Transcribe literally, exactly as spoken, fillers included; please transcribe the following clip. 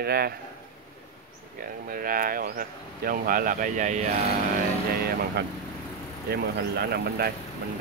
Camera các bạn ha, chứ không phải là cái dây dây màn hình. Dây màn hình là nằm bên đây, bên.